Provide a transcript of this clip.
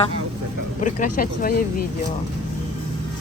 Прекращать своє відео.